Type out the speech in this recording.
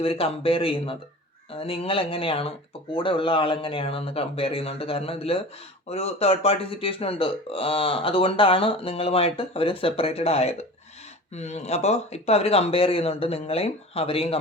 ഇവർ കമ്പയർ ചെയ്യുന്നത്. നിങ്ങളെങ്ങനെയാണ്, ഇപ്പോൾ കൂടെ ഉള്ള ആളെങ്ങനെയാണെന്ന് കമ്പയർ ചെയ്യുന്നുണ്ട്. കാരണം ഇതിൽ ഒരു third party situation ഉണ്ട്. അതുകൊണ്ടാണ് നിങ്ങളുമായിട്ട് അവർ സെപ്പറേറ്റഡ് ആയത്. അപ്പോൾ ഇപ്പോൾ അവർ കമ്പയർ ചെയ്യുന്നുണ്ട്, നിങ്ങളെയും അവരെയും.